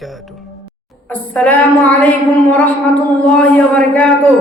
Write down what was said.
আসসালামু আলাইকুম ওয়া রাহমাতুল্লাহি ওয়া বারাকাতুহু।